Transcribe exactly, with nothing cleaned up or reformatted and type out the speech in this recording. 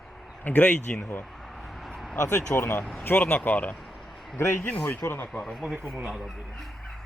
Грей Дінго. А це чорна, чорна кара. Грей Дінго і чорна кара. Може, кому треба буде.